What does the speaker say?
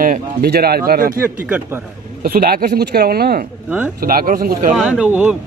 विजय राजभर। देखिए टिकट पर है। तो सुधाकर सिंह कुछ कराओ ना। हाँ? सुधाकर सिंह कुछ कराओ ना। वो।